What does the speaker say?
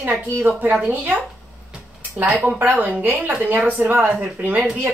Tiene aquí dos pegatinillas. La he comprado en Game, la tenía reservada desde el primer día.